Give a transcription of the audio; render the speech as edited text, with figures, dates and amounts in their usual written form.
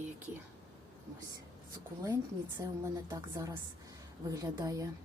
Які ось сукулентні. Це у мене так зараз виглядає.